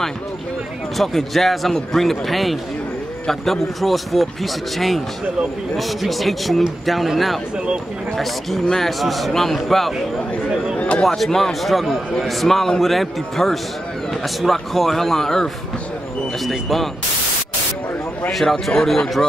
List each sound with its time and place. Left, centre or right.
0.9 s speech: centre
7.5 s speech: right
8.2 s a man's voice: centre
11.1 s a man's voice: centre
18.3 s speech: centre